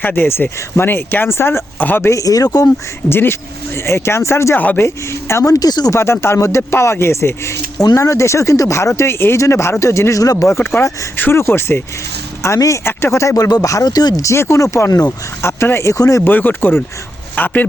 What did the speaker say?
দিয়েছে। মানে ক্যান্সার হবে এইরকম জিনিস, ক্যান্সার যে হবে এমন কিছু উপাদান তার মধ্যে পাওয়া গিয়েছে। অন্যান্য দেশেও কিন্তু ভারতীয়, এই জন্য ভারতীয় জিনিসগুলো বয়কট করা শুরু করছে। আমি একটা কথাই বলবো, ভারতীয় যে কোনো পণ্য আপনারা এখনই বয়কট করুন। আপনি।